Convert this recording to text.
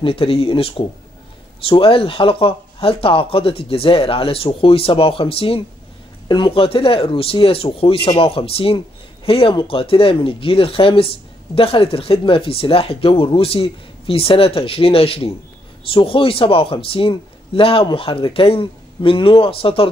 Military in Scope. سؤال الحلقة: هل تعاقدت الجزائر على سوخوي 57؟ المقاتلة الروسية سوخوي 57 هي مقاتلة من الجيل الخامس، دخلت الخدمة في سلاح الجو الروسي في سنة 2020. سوخوي 57 لها محركين من نوع سطر.